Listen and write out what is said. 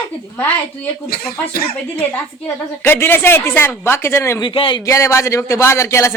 कधी माय तू 1 500 रुपये दिले, असं केलं तसं. कधी दिले आहे ती सांग. बाकीचं नाही, मी काय गेल्या बाजार फक्त बाजार केला.